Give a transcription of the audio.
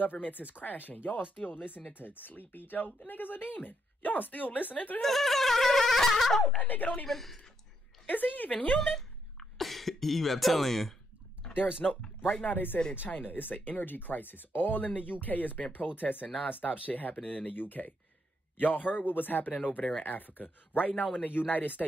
Governments is crashing. Y'all still listening to Sleepy Joe? The nigga's a demon. Y'all still listening to him? No, that nigga don't even... Is he even human? He reptilian. There's no... Right now they said in China, it's an energy crisis. All in the UK has been protesting nonstop shit happening in the UK. Y'all heard what was happening over there in Africa. Right now in the United States.